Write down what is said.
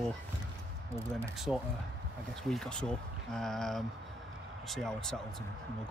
Over the next sort of, I guess, week or so. We'll see how it settles and we'll